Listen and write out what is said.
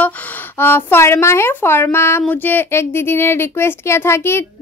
फर्मा है, फर्मा मुझे एक दीदी ने रिक्वेस्ट किया था कि।